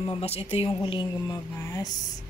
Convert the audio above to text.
Lumabas. Ito yung huling lumabas.